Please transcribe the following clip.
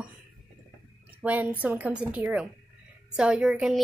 when someone comes into your room. So you're gonna